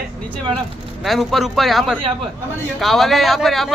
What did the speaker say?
नीचे madam. Ma'am ऊपर ऊपर यहाँ पर। यहाँ पर। कावाले यहाँ पर, यहाँ पर।